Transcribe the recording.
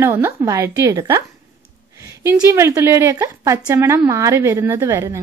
ഒന്ന് വഴറ്റിയെടുക്കാം. ഇഞ്ചിയും വെളുത്തുള്ളിയുടെയൊക്കെ പച്ചമണം മാറി വരുന്നത് വരെ.